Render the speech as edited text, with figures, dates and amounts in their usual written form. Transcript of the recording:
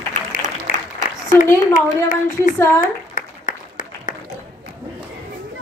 Sunil Mauryavanshi sir.